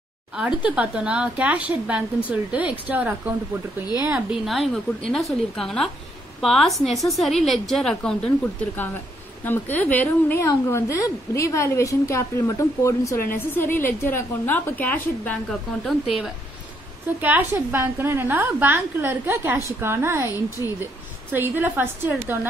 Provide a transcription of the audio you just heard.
அடுத்து பார்த்தோம்னா cash at பேங்க்னு சொல்லிட்டு எக்ஸ்ட்ரா ஒரு அக்கௌண்ட் போட்டிருக்கோம். ஏன் அப்படின்னா இவங்க என்ன சொல்லியிருக்காங்கன்னா pass necessary ledger அக்கௌண்ட்னு கொடுத்துருக்காங்க. நமக்கு வெறும்னே அவங்க வந்து ரீவேல்யூவேஷன் கேபிட்டல் மட்டும் போடுன்னு சொல்ல, நெசசரி லெட்ஜர் அக்கௌண்ட்னா அப்போ cash at bank அக்கௌண்ட்டும் தேவை. So cash at பேங்க்னா என்னன்னா பேங்க்ல இருக்க கேஷுக்கான என்ட்ரி இது. ஸோ இதுல ஃபர்ஸ்ட் எடுத்தோம்னா.